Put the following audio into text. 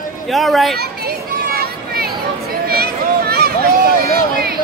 You all right?